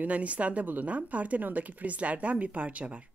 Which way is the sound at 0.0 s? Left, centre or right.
Right.